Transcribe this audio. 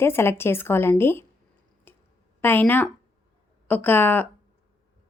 Select చేసుకోవాలండి. పైన ఒక.